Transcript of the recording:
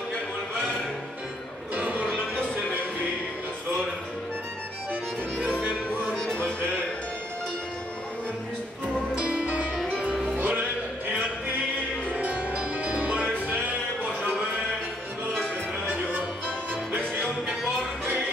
Que al volver, burlándose de mí las horas, que puerto ayer, aquí estoy, frente a ti, parece ya ves, extraño, lección que por mí.